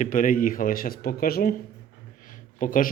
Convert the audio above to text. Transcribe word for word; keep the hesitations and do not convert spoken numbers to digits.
Переїхали, зараз покажу. Покажу.